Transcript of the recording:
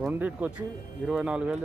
రెండింటికి వచ్చి 24,000.